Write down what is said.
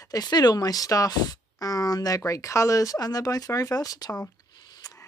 They fit all my stuff and they're great colours and they're both very versatile.